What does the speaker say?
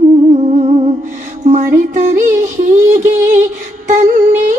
ಮರೆತರೆ ಹೀಗೆ ತನ್ನೇ.